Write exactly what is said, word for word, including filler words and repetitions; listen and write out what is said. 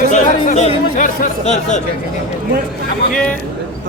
Sir sir sir. ये।